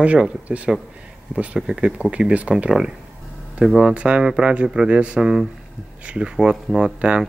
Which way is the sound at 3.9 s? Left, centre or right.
Right.